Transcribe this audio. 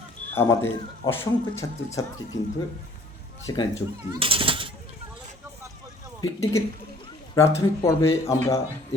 আমাদের অসংখ্য ছাত্রছাত্রী কিন্তু সেখানে যোগ দিয়েছে। পিকনিকের প্রাথমিক পর্বে আমরা।